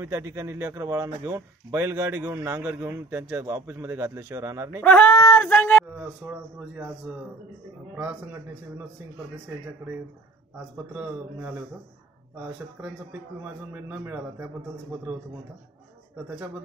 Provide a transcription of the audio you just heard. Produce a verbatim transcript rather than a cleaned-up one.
त्या ठिकाणी लेकरं बाळांना घेऊन, बैलगाडी घेऊन, नांगर घेऊन त्यांच्या ऑफिसमध्ये घातल्याशिवाय राहणार नाही. सोळा रोजी आज प्रहार संघटनेचे विनोद सिंग परदेशी यांच्याकडे आज पत्र मिळाले होतं. शेतकऱ्यांचा पीक विमा अजून न मिळाला त्याबद्दलचं पत्र होतं मोठा, तर त्याच्याबद्दल.